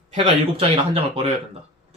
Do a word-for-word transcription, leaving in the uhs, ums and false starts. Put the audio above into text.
패가 일곱 장이라 한 장을 버려야 된다.